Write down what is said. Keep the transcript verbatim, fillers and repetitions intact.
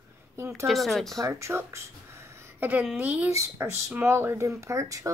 You can tell those are Just so it's- perch hooks. And then these are smaller than perch hooks.